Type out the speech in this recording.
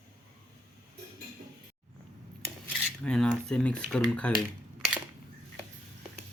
आणि असे मिक्स करून खावे.